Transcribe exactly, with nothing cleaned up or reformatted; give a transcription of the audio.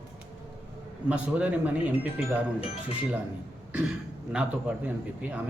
మా సోదరిమణి ఎంపీపీ గారు ఉండే సుశీల అని, నాతో పాటు ఎంపీపీ ఆమె.